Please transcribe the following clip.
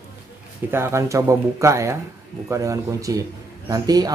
Kita akan coba buka ya, buka dengan kunci. Nanti.